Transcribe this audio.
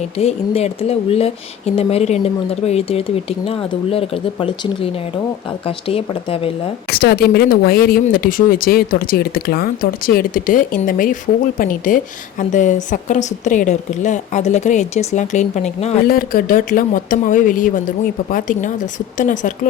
இந்த இடத்துல உள்ளே இந்த மாதிரி 2-3 தடவை இழுத்து இழுத்து விட்டிங்கன்னா அது உள்ளே இருக்கிறது பளிச்சுன்னு க்ளீன் ஆகிடும். அது கஷ்டமே பட தேவையில்லை. நெக்ஸ்ட் அதேமாதிரி இந்த ஒயரையும் இந்த டிஷ்யூ வச்சே தொடச்சி எடுத்துக்கலாம். தொடச்சி எடுத்துகிட்டு இந்த மாதிரி ஃபோல்ட் பண்ணிவிட்டு அந்த சக்கரம் சுற்றுற இடம் இருக்குல்ல, அதில் இருக்கிற எட்ஜஸ்லாம் க்ளீன் பண்ணிக்கலாம். உள்ளே இருக்க டர்ட்லாம் மொத்தமாகவே வெளியே வந்துடும். இப்போ பார்த்தீங்கன்னா அதில் சுற்றின சர்க்குலர்.